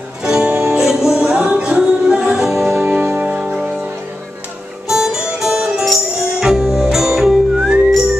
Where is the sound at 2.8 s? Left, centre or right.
Right.